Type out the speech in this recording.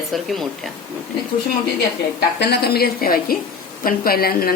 गॅसवर की मोठ्या? आणि थोडीशी मोठी गॅस ठेवायची. टाकताना कमी गॅस ठेवायची, पण पहिल्यांदा.